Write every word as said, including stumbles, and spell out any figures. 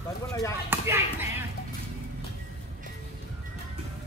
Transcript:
Định quánh là dài.